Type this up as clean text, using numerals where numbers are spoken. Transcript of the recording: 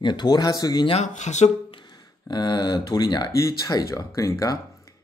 돌화석이냐 화석 돌이냐 이 차이죠. 그러니까.